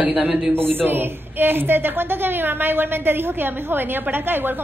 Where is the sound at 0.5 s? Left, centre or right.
Right.